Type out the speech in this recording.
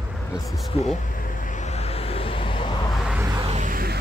That's the school.